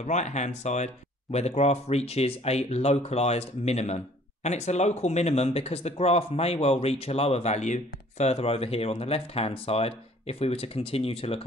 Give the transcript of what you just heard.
The right hand side, where the graph reaches a localised minimum. And it's a local minimum because the graph may well reach a lower value further over here on the left hand side if we were to continue to look.